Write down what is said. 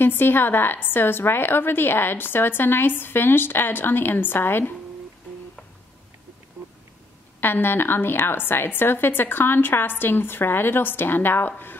You can see how that sews right over the edge, so it's a nice finished edge on the inside and then on the outside. So if it's a contrasting thread, it'll stand out.